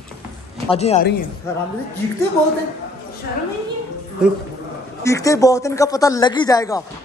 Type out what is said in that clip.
आज आ रही हैं, आराम से चीखते बहुत हैं, चीखते बहुत हैं, इनका पता लग ही जाएगा।